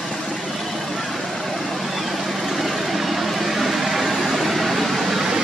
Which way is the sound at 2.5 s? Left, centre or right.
Centre.